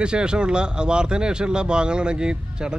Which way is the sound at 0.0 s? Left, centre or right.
Right.